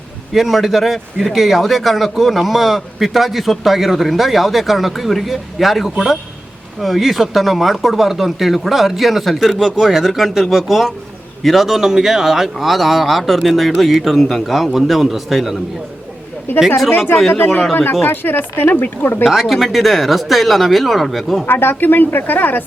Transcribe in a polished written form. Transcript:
ಏನು ಮಾಡಿದ್ದಾರೆ, ಇದಕ್ಕೆ ಯಾವುದೇ ಕಾರಣಕ್ಕೂ ನಮ್ಮ ಪಿತ್ರಾಜಿ ಸೊತ್ತಾಗಿರೋದ್ರಿಂದ ಯಾವುದೇ ಕಾರಣಕ್ಕೂ ಇವರಿಗೆ ಯಾರಿಗೂ ಕೂಡ ಈ ಸೊತ್ತನ್ನು ಮಾಡಿಕೊಡ್ಬಾರ್ದು ಅಂತೇಳಿ ಕೂಡ ಅರ್ಜಿಯನ್ನು ಸಲ್ಲಿಸಿ ತಿರ್ಗಬೇಕು, ಹೆದರ್ಕೊಂಡು ತಿರ್ಗಬೇಕು. ಇರೋದು ನಮಗೆ ಆ ಟರ್ನಿಂದ ಹಿಡಿದು ಈ ಟರ್ನ್ ತನಕ ಒಂದೇ ಒಂದು ರಸ್ತೆ ಇಲ್ಲ ನಮಗೆ. ಹೆಂಗಸ್ರು ಈಗ ಸರ್ವೆ ಮಕ್ಕಳು ಎಲ್ಲಿ ಜಾಗದಲ್ಲಿರುವ ಓಡಾಡಬೇಕು? ನಕಾಶೆ ರಸ್ತೆನ ಬಿಟ್ಕೊಡ್ಬೇಕು. ಡಾಕ್ಯುಮೆಂಟ್ ಇದೆ, ರಸ್ತೆ ಇಲ್ಲ, ನಾವ್ ಎಲ್ಲಿ ಓಡಾಡಬೇಕು? ಆ ಡಾಕ್ಯುಮೆಂಟ್ ಪ್ರಕಾರ ಆ ರಸ್ತೆ.